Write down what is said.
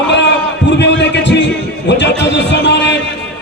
আমরা পূর্বেও দেখেছি মোজাদ্দুজ্জামানের।